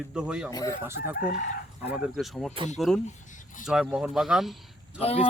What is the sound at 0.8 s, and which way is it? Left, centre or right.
Chicken, centre.